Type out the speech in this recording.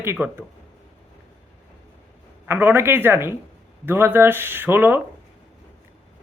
কি করত? আমরা অনেকেই জানি 2016।